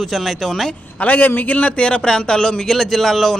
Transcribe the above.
సూచనలు అయితే ఉన్నాయి. అలాగే మిగిలిన తీర ప్రాంతాల్లో, మిగిలిన జిల్లాల్లో.